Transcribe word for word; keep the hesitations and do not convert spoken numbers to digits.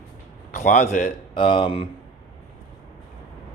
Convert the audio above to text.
Closet. Um,